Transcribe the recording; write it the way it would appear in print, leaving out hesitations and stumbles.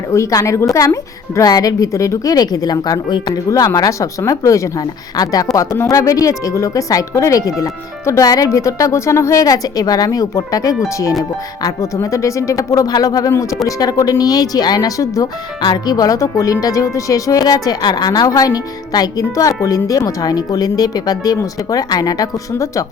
ওই কানেরগুলোকে আমি ড্রয়ারের ভিতরে ঢুকিয়ে রেখে দিলাম, কারণ ওই কানেরগুলো আমার আর সবসময় প্রয়োজন হয় না। আর দেখো কত নোংরা বেরিয়েছে, এগুলোকে সাইড করে রেখে দিলাম। তো ড্রয়ারের ভেতরটা গোছানো হয়ে গেছে, এবার আমি উপরটাকে গুছিয়ে নেব। আর প্রথমে তো ড্রেসিং টেবিল পুরো ভালোভাবে মুছে পরিষ্কার করে নিয়েইছি আয়না শুদ্ধ। আর কি বলতো, কলিনটা যেহেতু শেষ হয়ে গেছে আর আনাও হয়নি, তাই কিন্তু আর কলিন দিয়ে মোছা হয়নি। কলিন দিয়ে পেপার দিয়ে মুছলে পরে আয়নাটা খুব সুন্দর।